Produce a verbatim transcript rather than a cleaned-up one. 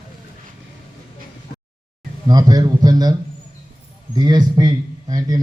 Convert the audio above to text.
నా పేరు Upender, DSP anti.